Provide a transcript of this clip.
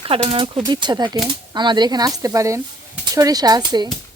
খাটানোর খুব ইচ্ছা থাকে, আমাদের এখানে আসতে পারেন, সরিষা আছে।